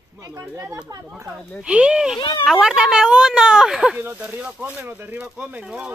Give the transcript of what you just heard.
Encontré dos maduros. ¡Aguárdame uno! Aquí los de arriba comen, los de arriba comen, no.